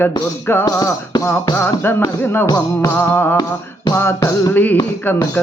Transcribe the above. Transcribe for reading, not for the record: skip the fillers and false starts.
దుర్గా మా ప్రార్థన వినవమ్మా, మా తల్లి కనక.